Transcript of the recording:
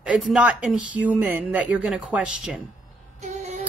It's not inhuman that you're going to question.